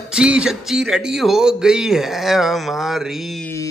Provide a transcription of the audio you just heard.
अच्छी सच्ची रेडी हो गई है हमारी।